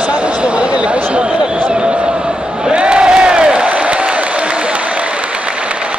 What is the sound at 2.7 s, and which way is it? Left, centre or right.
Crowd, right.